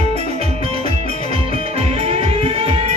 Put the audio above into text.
(no speech)